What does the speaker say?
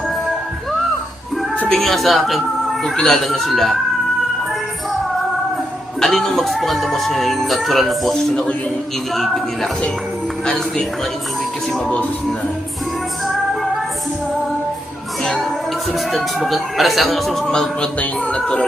Sabihin niyo nga sa akin kung kilala niyo sila, alin yung mas maganda boses nila, yung natural na boses nila o yung iniipit nila? Kasi honestly, mga iniipit kasi mga boses nila. And it seems that mas maganda, para sa akin kasi mas maganda yung natural.